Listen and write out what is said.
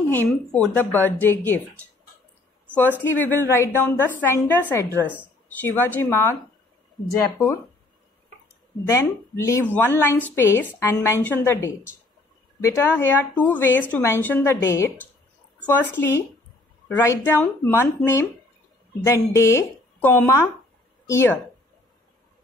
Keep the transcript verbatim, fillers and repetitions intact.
Him for the birthday gift. Firstly, we will write down the sender's address, Shivaji Marg, Jaipur. Then leave one line space and mention the date. Beta, here are two ways to mention the date. Firstly, write down month name, then day, comma, year.